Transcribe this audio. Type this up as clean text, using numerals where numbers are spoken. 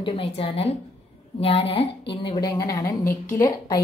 To my channel. ഞാൻ ഇന്നിവിടെ എങ്ങനെയാണ് നെക്കിൽ.